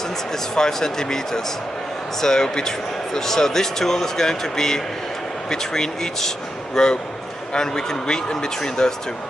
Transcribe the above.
Is 5 centimeters. So this tool is going to be between each rope, and we can weed in between those two.